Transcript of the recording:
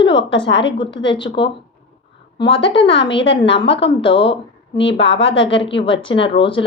ఒక్కసారి గుర్తు తెచ్చుకో. మొదట నా మీద నమ్మకంతో నీ బాబా దగ్గరికి వచ్చిన రోజుల.